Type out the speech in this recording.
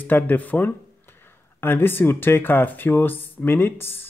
Start the phone, and this will take a few minutes.